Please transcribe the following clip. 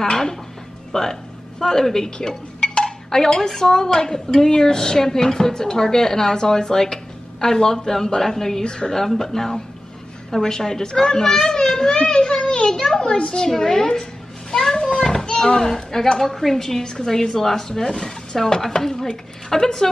Had, but I thought it would be cute. I always saw like New Year's champagne flutes at Target and I was always like, I love them, but I have no use for them. But now I wish I had just gotten those. Mommy, I'm very hungry. I don't want It's too dinner. late. I don't want dinner. I got more cream cheese because I used the last of it. So I've been so